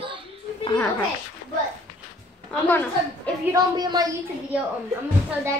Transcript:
Okay, but I'm gonna if you don't be in my YouTube video, I'm gonna tell Daddy.